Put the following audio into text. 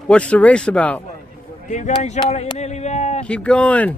What's the race about? Keep going, Charlotte, you're nearly there. Keep going.